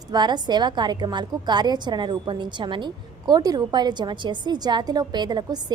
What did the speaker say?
ద్వారా సేవా కార్యక్రమాలకు కార్యాచరణ రూపొందించామని, కోటి రూపాయలు జమ చేసి జాతిలో పేదలకు.